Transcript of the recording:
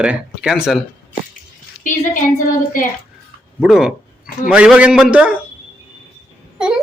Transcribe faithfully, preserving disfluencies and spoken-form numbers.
Cancel. Pizza cancel ಆಗುತ್ತೆ. ಬಿಡು. ಮ ಇವಾಗ ಹೆಂಗ್ ಬಂತು?